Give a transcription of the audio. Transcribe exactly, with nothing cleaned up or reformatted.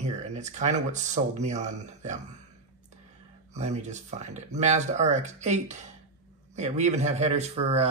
Here, and it's kind of what sold me on them. Let me just find it. Mazda R X eight. Yeah, we even have headers for uh,